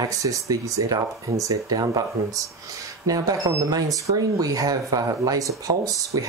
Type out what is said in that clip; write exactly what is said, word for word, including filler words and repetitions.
Access the Z up and Z down buttons. Now back on the main screen we have uh, laser pulse, we